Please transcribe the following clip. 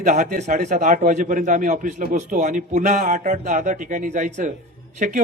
10 ते 7:30, 8 वाजेपर्यंत आम्ही ऑफिसला बसतो आणि पुन्हा 8-8, 10-10 ठिकाणी जायचं शक्य.